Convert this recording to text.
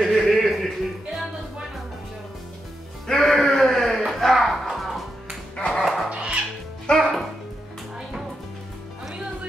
Quedan dos buenos, amigos. Ay, no. Amigos,